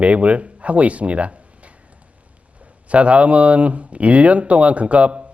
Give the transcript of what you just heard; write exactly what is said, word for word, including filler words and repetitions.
매입을 하고 있습니다. 자, 다음은 일 년 동안 금값